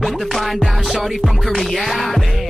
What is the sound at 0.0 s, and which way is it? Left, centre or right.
Music, centre.